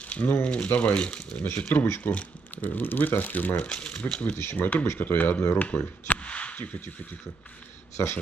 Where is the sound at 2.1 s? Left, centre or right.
Left.